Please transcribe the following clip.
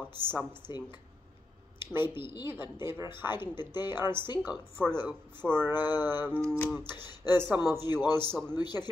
Something. Maybe even they were hiding that they are single for some of you also. We have here.